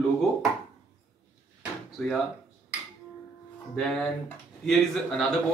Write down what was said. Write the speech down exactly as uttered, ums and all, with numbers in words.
Logo. So yeah, then here is another box.